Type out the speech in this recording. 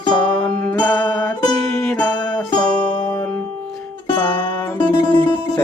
ซอนลาทีลาซอน ฟามีเซ